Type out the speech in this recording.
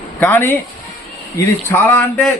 కానీ ఇది చాలా అంటే.